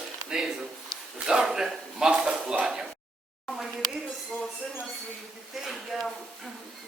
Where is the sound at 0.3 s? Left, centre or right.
Centre.